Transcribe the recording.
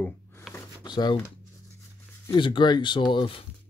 So it's a great sort of